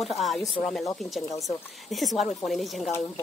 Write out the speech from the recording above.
I used to run a lot in jungle, so this is what we found in the jungle.